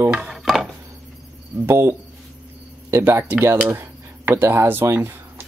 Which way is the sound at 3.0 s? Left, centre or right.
Right.